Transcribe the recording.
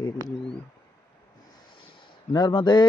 नर्मदे।